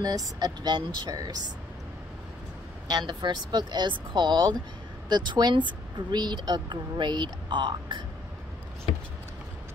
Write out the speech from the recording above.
Adventures. And the first book is called The Twins Greet a Great Auk.